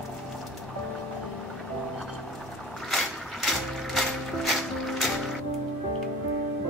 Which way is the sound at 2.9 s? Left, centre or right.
Centre.